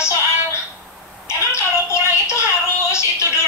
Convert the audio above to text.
Soal emang kalau pulang itu harus itu dulu.